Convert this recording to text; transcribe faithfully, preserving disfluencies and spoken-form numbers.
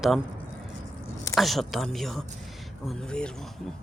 Там. Аж отам його. Вон вирву. Ну.